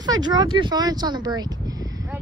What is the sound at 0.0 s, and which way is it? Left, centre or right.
Speech, centre.